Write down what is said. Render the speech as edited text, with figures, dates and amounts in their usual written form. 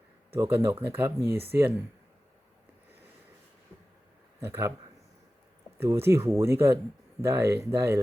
ตัวกระหนกนะครับมีเสี้ยน นะครับ ดูที่หูนี่ก็ได้